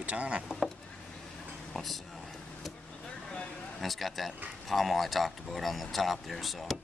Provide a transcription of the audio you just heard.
Katana. And it's got that pommel I talked about on the top there, so.